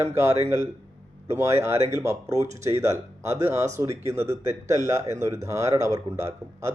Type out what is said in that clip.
കാര്യങ്ങളുമായി ആരെങ്കിലും അപ്രോച്ച് ചെയ്താൽ അത് ആസ്വദിക്കുന്നത് തെറ്റല്ല എന്നൊരു ധാരണ അവർക്കുണ്ടാക്കും.